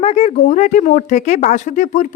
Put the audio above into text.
আরামবাগের গৌরহাটি মোড় থেকে বাসুদেবপুর।